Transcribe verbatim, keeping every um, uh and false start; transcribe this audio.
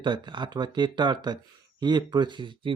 अथवा ते टाळतात. ही परिस्थिती.